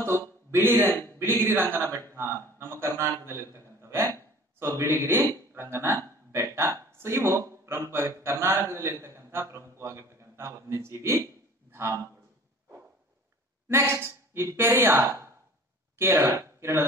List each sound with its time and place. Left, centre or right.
0.5 s speech: right
0.8 s a man's voice: left
1.4 s a man's voice: right
11.7 s a sound: right
13.7 s a man's voice: right
15.0 s speech: right
16.0 s a man's voice: right
16.3 s speech: right